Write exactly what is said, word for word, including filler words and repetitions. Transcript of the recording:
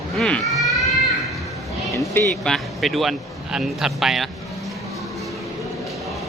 อืม เห็นปีกมาไปดูอันอันถัดไปนะ